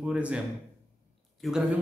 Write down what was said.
Por exemplo, eu gravei um